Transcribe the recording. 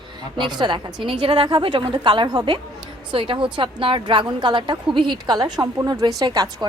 নেক্সটটা দেখাচ্ছি। নেক্সট যেটা দেখাবো এটার মধ্যে কালার হবে। সো এটা হচ্ছে আপনার ড্রাগন কালারটা, খুবই হিট কালার, সম্পূর্ণ ড্রেসটাই কাজ করা।